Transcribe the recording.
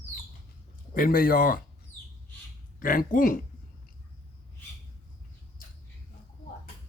เป๋นใบยอ แก๋งกุ้ง